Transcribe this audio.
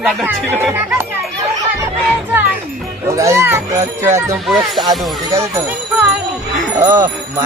ও guys, দেখতে পাচ্ছ একদম পুরো সাধু, ঠিক আছে তো? ও।